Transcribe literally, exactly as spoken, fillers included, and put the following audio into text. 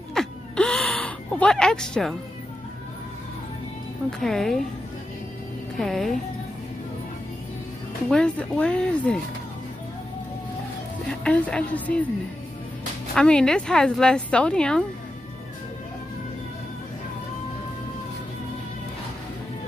What extra? Okay. Okay. Where's it? Where is it? It's extra seasoning. I mean, this has less sodium.